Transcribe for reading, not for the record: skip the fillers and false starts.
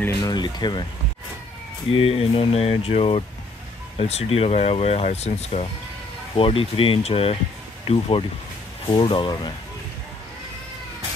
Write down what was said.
इन्होंने लिखे हुए हैं। ये इन्होंने जो LCD लगाया हुआ है हाइसेंस का, 43 इंच है, $244 में।